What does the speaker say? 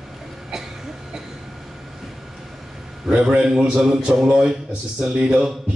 Reverend Ngulzalun Chongloi, Assistant Leader,